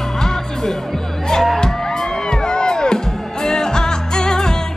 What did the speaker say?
Well, I am.